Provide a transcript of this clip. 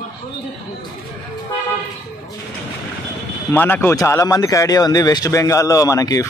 మనకు చాలా మందికి ఐడియా ఉంది, వెస్ట్ బెంగాల్లో మనకి.